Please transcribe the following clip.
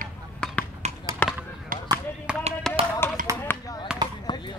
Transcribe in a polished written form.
Και την μπάλα.